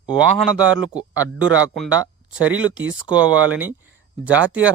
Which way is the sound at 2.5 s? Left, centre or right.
Right.